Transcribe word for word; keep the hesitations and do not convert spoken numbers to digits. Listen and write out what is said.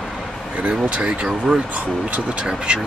And it will take over and cool to the temperature.